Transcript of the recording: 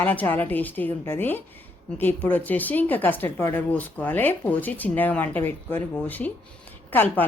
చాలా టేస్టీగా ఉంటుంది. ఇంకా ఇప్పుడు వచ్చేసి ఇంకా కస్టర్డ్ పౌడర్ పోసుకోవాలి. పోసి చిన్నగా మంట పెట్టుకొని పోసి కలపాలి.